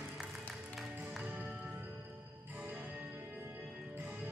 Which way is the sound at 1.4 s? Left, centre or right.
Centre.